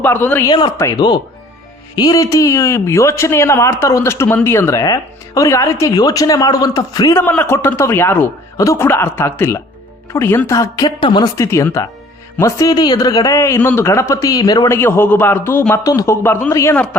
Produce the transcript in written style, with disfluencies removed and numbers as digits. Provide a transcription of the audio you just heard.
ಹೋಗಬಾರ್ದು ಅಂದ್ರೆ ಏನರ್ಥ ಇದು? ಈ ರೀತಿ ಯೋಚನೆಯನ್ನ ಮಾಡ್ತಾರೆ ಒಂದಷ್ಟು ಮಂದಿ ಅಂದ್ರೆ ಅವರಿಗೆ ಆ ರೀತಿಯಾಗಿ ಯೋಚನೆ ಮಾಡುವಂತ ಫ್ರೀಡಮ್ ಅನ್ನ ಕೊಟ್ಟಂತವ್ರು ಯಾರು? ಅದು ಕೂಡ ಅರ್ಥ ಆಗ್ತಿಲ್ಲ. ನೋಡಿ, ಎಂತಹ ಕೆಟ್ಟ ಮನಸ್ಥಿತಿ ಅಂತ. ಮಸೀದಿ ಎದುರುಗಡೆ ಇನ್ನೊಂದು ಗಣಪತಿ ಮೆರವಣಿಗೆ ಹೋಗಬಾರ್ದು, ಮತ್ತೊಂದು ಹೋಗಬಾರ್ದು ಅಂದ್ರೆ ಏನರ್ಥ?